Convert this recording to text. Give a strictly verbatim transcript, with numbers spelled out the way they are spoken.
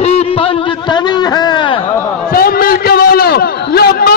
पंजतनी है। सब मिलके बोलो।